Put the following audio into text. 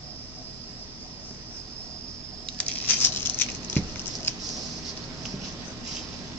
(no speech)